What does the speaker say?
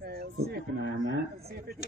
We'll keep an eye on that.